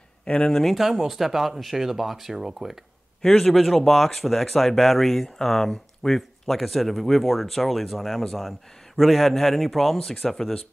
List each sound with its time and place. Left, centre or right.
0.2 s speech: left
0.5 s speech: centre
0.7 s speech: centre
3.2 s a man's voice: centre
3.5 s speech: centre